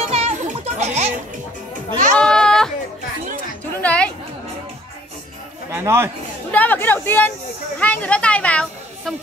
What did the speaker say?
Không có chỗ để. Chú đứng đấy. Bạn thôi. Chú đỡ vào cái đầu tiên, hai người đỡ tay vào. Xong.